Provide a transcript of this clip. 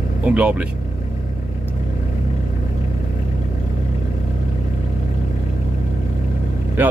Unglaublich. Ja,